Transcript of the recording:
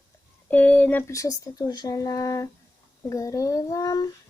Napiszę status, że nagrywam.